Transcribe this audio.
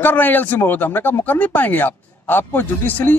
कर रहे हैं एलसी महोदय। हमने कहा मुकर नहीं पाएंगे आप, आपको जुडिशियली।